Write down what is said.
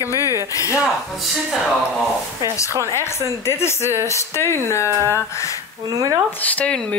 Muur. Ja, wat zit er allemaal? Ja, het is gewoon echt een... Dit is de steun... Hoe noem je dat? Steunmuur.